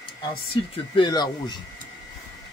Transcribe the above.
Un Silk PLA rouge.